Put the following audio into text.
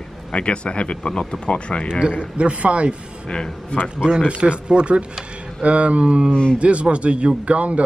I guess I have it, but not the portrait. Yeah. There are five. Yeah, five During the fifth portrait. This was the Uganda.